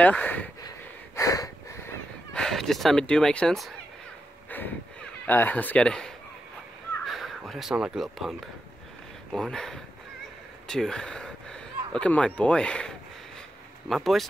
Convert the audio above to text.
This time it do make sense. Let's get it. Why do I sound like a little pump? 1, 2. Look at my boy. My boy's